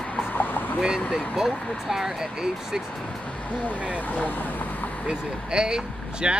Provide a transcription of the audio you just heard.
When they both retired at age 60, who had more money? Is it A, Jack?